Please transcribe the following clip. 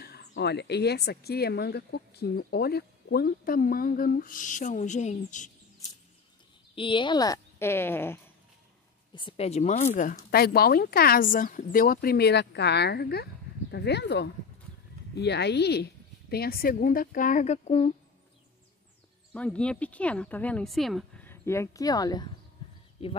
Olha, e essa aqui é manga coquinho. Olha quanta manga no chão, gente. E ela é... Esse pé de manga tá igual em casa. Deu a primeira carga, tá vendo? E aí tem a segunda carga com manguinha pequena, tá vendo em cima? E aqui, olha, e vai.